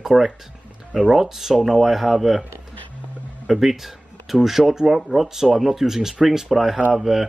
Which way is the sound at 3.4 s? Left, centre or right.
Centre.